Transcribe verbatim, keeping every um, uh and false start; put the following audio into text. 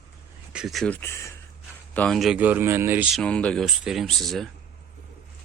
Kükürt. Daha önce görmeyenler için onu da göstereyim size.